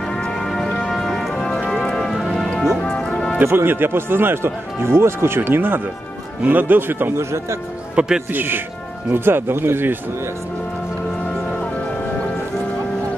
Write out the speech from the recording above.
Ну, Нет, я просто знаю, что его раскручивать не надо. Он на Делфи там он уже так по 5000. Ну да, давно известен. Ну, ясно.